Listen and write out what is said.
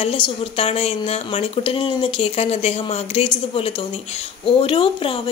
നല്ല സുഹൃത്താണ് എന്ന് മണിക്കുട്ടനിൽ നിന്ന് കേൾക്കാൻ അദ്ദേഹം ആഗ്രഹിച്ചതുപോലെ തോന്നി. ഓരോ പ്രാവശ്യം.